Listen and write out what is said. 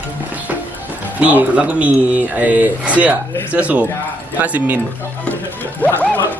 นี่แล้วก็มีไอเสื้อสูบ50 มิล